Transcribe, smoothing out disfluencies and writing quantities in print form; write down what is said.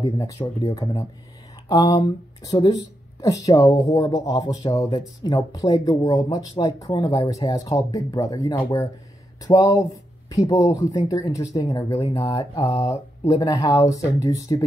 Be the next short video coming up. So there's a show, a horrible, awful show that's, you know, plagued the world, much like coronavirus has, called Big Brother, you know, where 12 people who think they're interesting and are really not live in a house and do stupid